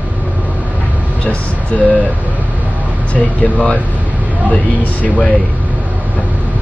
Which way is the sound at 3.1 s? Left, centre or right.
Left.